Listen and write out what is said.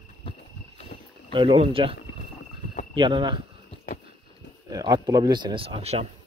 Öyle olunca yanına at bulabilirsiniz akşam.